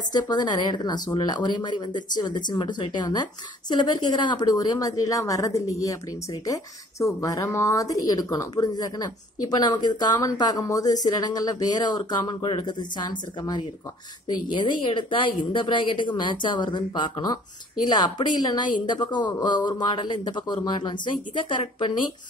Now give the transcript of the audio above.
Step வந்து நிறைய இடத்துல நான் சொல்லலை, ஒரே மாதிரி வந்துருச்சு வந்துருச்சுன்னு மட்டும் சொல்லிட்டே வந்தேன். சில பேர் கேட்குறாங்க, அப்படி ஒரே மாதிரிலாம் வர்றது இல்லையே அப்படின்னு சொல்லிட்டு. ஸோ வர மாதிரி எடுக்கணும், புரிஞ்சுதாக்கண்ணே? இப்போ நமக்கு இது காமன் பார்க்கும்போது சில இடங்கள்ல வேற ஒரு காமன் கூட எடுக்கிறதுக்கு சான்ஸ் இருக்க மாதிரி இருக்கும். ஸோ எதை எடுத்தால் இந்த ப்ராக்கெட்டுக்கு மேட்சாக வருதுன்னு பார்க்கணும். இல்லை அப்படி இல்லைன்னா இந்த பக்கம் ஒரு மாடலில் இந்த பக்கம் ஒரு மாடல் வந்துச்சுன்னா இதை கரெக்ட் பண்ணி.